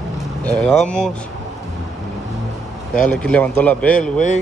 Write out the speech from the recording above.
Ya llegamos. Ya le levantó la bell, güey.